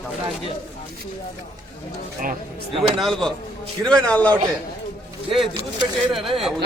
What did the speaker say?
24, 24 ఒకటి. ఏ దిగు పెట్టేయరా రే.